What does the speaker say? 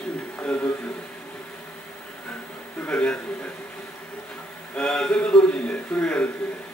どっちでも。それから2発も返して。それと同時にね、それをやるっていうね。